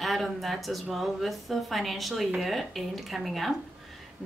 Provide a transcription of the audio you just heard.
Add on that as well, with the financial year end coming up,